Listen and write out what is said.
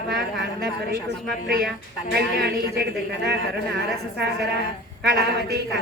కాందపురి కుసుమప్రియ కళ్యాణి జగది కథా కరుణారస సాగర కళావతి.